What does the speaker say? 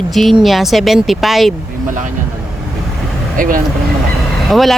Eugenia, 75. Yung malaki niya, ano, 50. Ay, wala na palang malaki. Oh, wala.